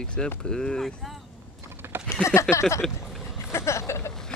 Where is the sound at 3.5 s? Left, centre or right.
Left.